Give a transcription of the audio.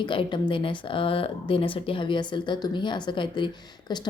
Item देण्यासाठी हवी असेल तर तुम्ही हे असं काहीतरी.